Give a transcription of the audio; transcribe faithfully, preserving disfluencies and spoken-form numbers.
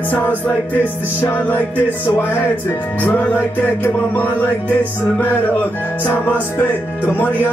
Times like this to shine like this, so I had to grind like that, get my mind like this. In a matter of time I spent, the money I